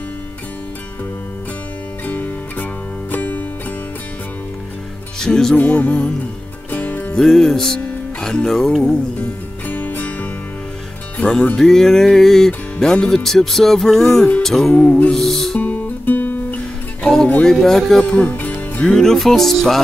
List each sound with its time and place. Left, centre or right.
2.0 s music: left
5.2 s music: centre
6.7 s music: left
7.1 s music: centre
9.7 s music: left
11.2 s music: left
11.5 s music: centre
14.7 s music: centre
15.1 s music: centre
15.6 s music: left
17.0 s music: centre
18.1 s music: left
18.9 s music: centre